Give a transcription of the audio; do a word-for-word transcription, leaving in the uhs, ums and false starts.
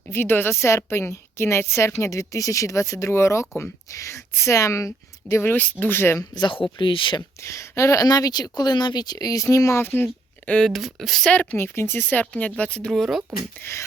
Відео за серпень, кінець серпня дві тисячі двадцять другого року. Це, дивлюсь, дуже захоплююче. Р- Навіть коли навіть знімав е, дв- в серпні, в кінці серпня двадцять другого року,